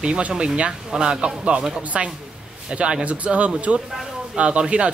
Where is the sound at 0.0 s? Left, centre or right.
Right.